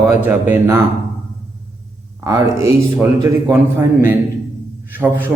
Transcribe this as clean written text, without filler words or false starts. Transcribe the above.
যাবে না। আর এই সলিটারি কনফাইনমেন্ট সবসময়।